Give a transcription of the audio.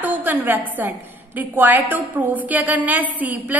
Two convex set. Required to prove क्या करना है, C plus।